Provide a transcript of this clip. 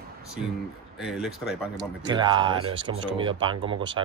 Sin el extra de pan que hemos metido. Claro, es que hemos comido pan como cosa.